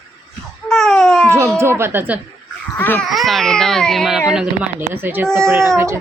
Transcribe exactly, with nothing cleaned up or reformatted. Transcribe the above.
झोप झोप आता, चल झोप. साडे दहा वाजले, मला पण अजून भांडे घासायचे, कपडे टाकायचे.